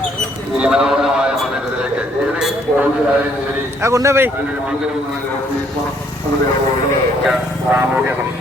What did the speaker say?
ഈ മനോഹരമായ മന്ദിരത്തിലേക്ക് ഏത് കോളേജിലായാലും ശരി, ആ കൊണ്ടുപോയി. അതിൽ പങ്കെടുക്കുന്നതിന് ഓഫീസ് സാമൂഹ്യ.